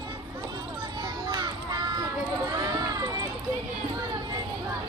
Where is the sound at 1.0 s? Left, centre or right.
Right.